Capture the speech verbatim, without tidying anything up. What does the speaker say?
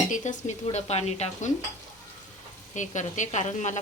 तिथंच मी थोडं पाणी टाकून हे करते, कारण मला.